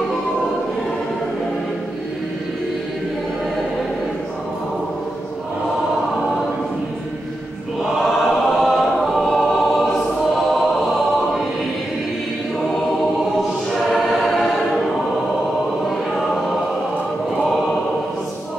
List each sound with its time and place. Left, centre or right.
7.8 s choir: centre
10.3 s music: centre
13.9 s choir: centre